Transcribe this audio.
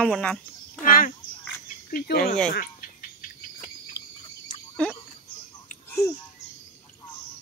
Quỳnh Anh? Không. Cái gì?